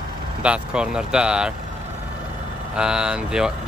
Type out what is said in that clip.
That corner there, and the